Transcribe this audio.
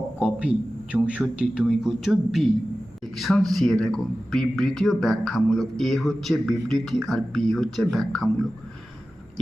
Copy. 64 তুমি করছো B. Section C এ দেখো, বিবৃতি ও ব্যাখ্যামূলক। এ হচ্ছে বিবৃতি আর বি হচ্ছে ব্যাখ্যামূলক।